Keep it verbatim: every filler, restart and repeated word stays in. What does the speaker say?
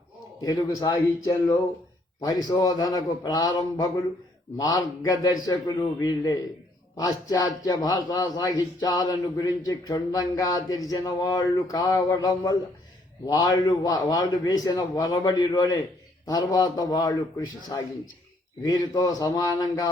తెలుగు సాహిత్యంలో పరిశోధనకు ప్రారంభకులు, మార్గదర్శకులు వీళ్ళే. పాశ్చాత్య భాషా సాహిత్యాలను గురించి క్షుణ్ణంగా తెలిసిన వాళ్ళు కావడం వల్ల వాళ్ళు వాళ్ళు వేసిన ఒరవడిలోనే తర్వాత వాళ్ళు కృషి సాగించారు. వీరితో సమానంగా.